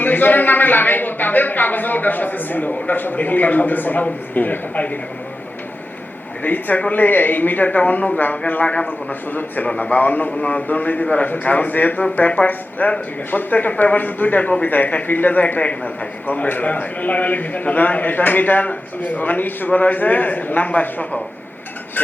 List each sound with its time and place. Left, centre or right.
0.0 s a man's voice: left
6.4 s a man's voice: left
8.7 s a man's voice: left
9.7 s a man's voice: left
22.0 s a sound: left